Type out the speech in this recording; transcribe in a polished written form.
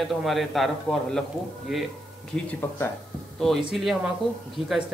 तो हमारे तारफ को और हलक को ये घी चिपकता है, तो इसीलिए हमको घी का।